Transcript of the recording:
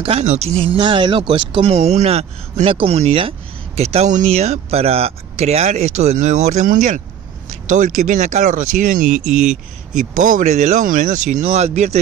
Acá no tiene nada de loco, es como una comunidad que está unida para crear esto del nuevo orden mundial. Todo el que viene acá lo reciben y pobre del hombre, ¿no? Si no advierte.